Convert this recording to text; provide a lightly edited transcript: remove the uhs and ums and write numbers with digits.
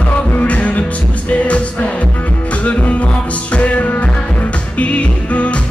Forward and two steps back. Couldn't walk a straight line, even.